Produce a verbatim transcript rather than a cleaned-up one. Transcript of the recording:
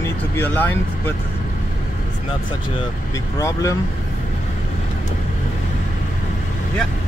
Need to be aligned, but it's not such a big problem. Yeah.